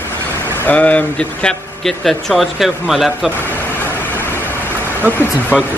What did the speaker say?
Get the cap, get that charge cable for my laptop. Hope it's in focus.